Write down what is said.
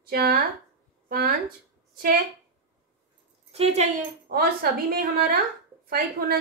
4, 5, 6, 6 चाहिए और सभी में हमारा 5 होना।